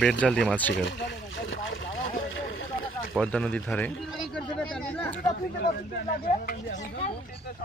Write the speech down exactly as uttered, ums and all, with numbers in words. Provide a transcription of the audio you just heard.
বেড় জাল দিয়ে মাছ শিকার পদ্মা নদীর ধারে।